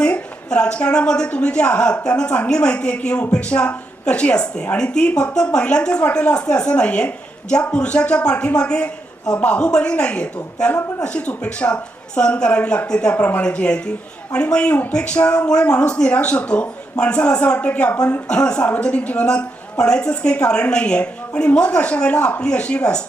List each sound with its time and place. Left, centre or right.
0.0 s a woman's voice: centre